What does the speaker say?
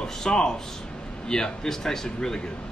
Sauce. Yeah. This tasted really good.